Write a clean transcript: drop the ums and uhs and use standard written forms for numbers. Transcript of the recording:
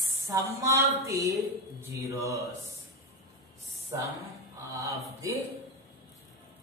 Sum of the zeros, sum of the